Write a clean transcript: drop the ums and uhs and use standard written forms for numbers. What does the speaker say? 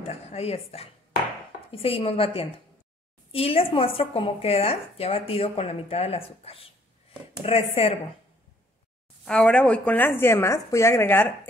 Ahí está. Y seguimos batiendo. Y les muestro cómo queda ya batido con la mitad del azúcar. Reservo. Ahora voy con las yemas. Voy a agregar